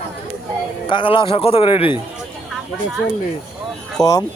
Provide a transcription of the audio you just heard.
কাকা, লাউ শাক কত করে এটি? কম।